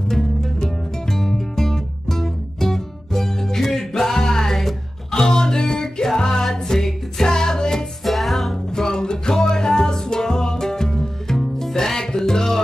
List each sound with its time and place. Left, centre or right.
0.1 s music: centre
8.0 s music: centre
8.7 s music: centre